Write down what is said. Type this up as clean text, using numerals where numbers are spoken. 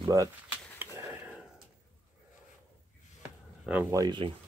But I'm lazy.